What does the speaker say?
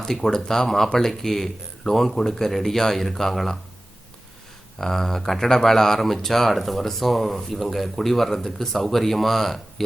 கொடுத்தா மாப்பிள்ளைக்கு லோன் கொடுக்க ரெடியாக இருக்காங்களாம். கட்டட வேலை ஆரம்பித்தா அடுத்த வருஷம் இவங்க குடி வர்றதுக்கு சௌகரியமாக.